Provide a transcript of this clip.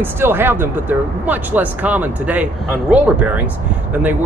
Still have them, but they're much less common today on roller bearings than they were.